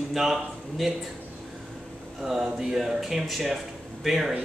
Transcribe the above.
Not nick the camshaft bearing.